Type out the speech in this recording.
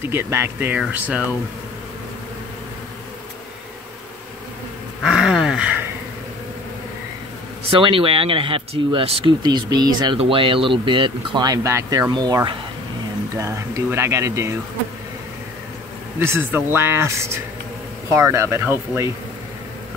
To get back there, so. So anyway, I'm gonna have to scoot these bees out of the way a little bit and climb back there more and do what I gotta do. This is the last part of it, hopefully.